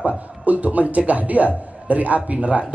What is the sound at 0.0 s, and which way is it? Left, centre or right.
A man's voice, right.